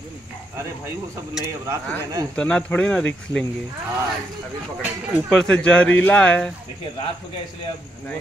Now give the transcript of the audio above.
अरे भाई वो सब नहीं, अब रात हो गया ना। उतना थोड़ी ना रिस्क लेंगे। हाँ। अभी पकड़ेंगे। ऊपर से जहरीला है। देखिए रात हो गया इसलिए अब।